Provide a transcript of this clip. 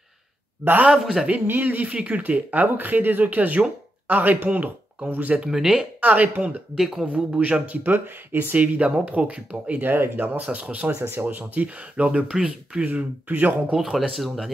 Bah, vous avez mille difficultés à vous créer des occasions, à répondre quand vous êtes mené, à répondre dès qu'on vous bouge un petit peu, et c'est évidemment préoccupant. Et derrière, évidemment, ça se ressent et ça s'est ressenti lors de plusieurs rencontres la saison dernière.